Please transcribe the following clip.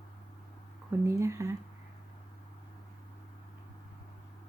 คนนี้นะคะ